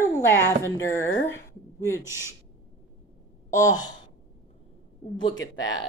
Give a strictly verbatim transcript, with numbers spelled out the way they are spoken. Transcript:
Lavender, which, oh, look at that.